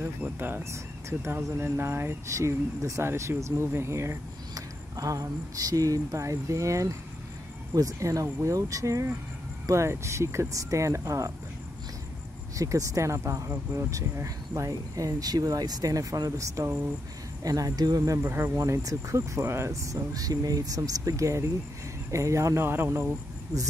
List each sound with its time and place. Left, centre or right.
0.0 s speech: right
12.5 s speech: right
18.3 s speech: right
18.6 s speech: right